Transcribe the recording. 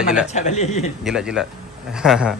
Jilat. Cat balik. Jilat, jilat.